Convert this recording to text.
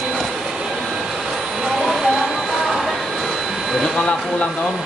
Jadi kalau aku ulang tahun.